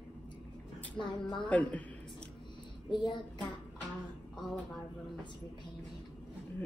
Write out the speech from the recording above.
My mom, we got all of our rooms repainted.